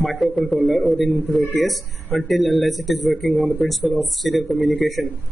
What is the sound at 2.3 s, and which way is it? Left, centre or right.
A man's voice, centre.